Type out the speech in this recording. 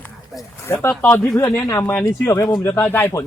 แล้วตอนที่เพื่อนแนะนำมานี่เชื่อไหมว่าผมจะได้ผล